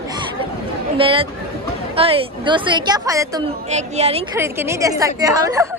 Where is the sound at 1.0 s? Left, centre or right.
Centre.